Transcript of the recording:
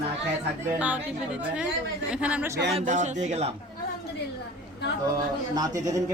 না খেয়ে থাকবেন। পাও টিপে দিচ্ছে। এখানে আমরা সবাই বসে দিয়ে গেলাম। তো নাতি যেদিনকে।